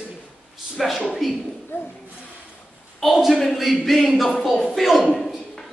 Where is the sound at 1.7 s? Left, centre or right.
Left.